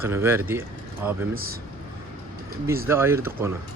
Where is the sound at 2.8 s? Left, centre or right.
Centre.